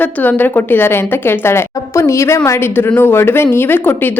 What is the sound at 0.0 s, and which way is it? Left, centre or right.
A woman's voice, left.